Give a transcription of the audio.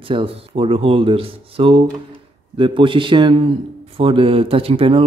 Itself for the holders. So the position for the touching panel.